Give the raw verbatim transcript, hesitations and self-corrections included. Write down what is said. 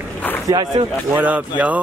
Wie heißt du? What up, yo?